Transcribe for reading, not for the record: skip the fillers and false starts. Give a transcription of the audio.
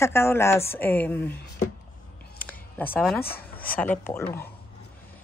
Sacado las sábanas, sale polvo.